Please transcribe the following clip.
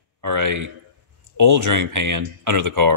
or a oil drain pan under the car.